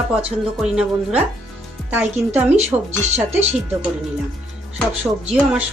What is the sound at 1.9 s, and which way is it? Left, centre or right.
Speech, centre.